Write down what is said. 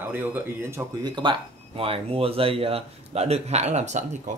Audio gợi ý đến cho quý vị các bạn. Ngoài mua dây đã được hãng làm sẵn thì có.